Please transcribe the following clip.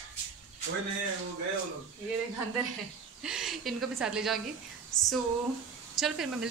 कोई नहीं है, वो गए वो लोग। ये देखो अंदर है, इनको भी साथ ले जाऊंगी। सो चलो फिर मैं।